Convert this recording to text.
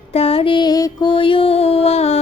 তারে কয়ো।